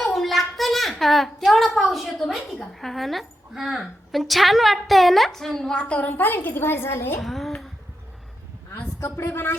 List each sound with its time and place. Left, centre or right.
0.0 s a sound: centre
1.5 s a woman's voice: centre
5.7 s a woman's voice: left
7.2 s a woman's voice: centre
8.7 s a woman's voice: left